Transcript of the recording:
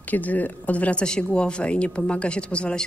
Kiedy odwraca się głowę i nie pomaga się, to pozwala się